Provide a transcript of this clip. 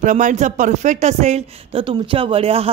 प्रमाण जर परफेक्ट असेल तर तुमच्या वड्या हा.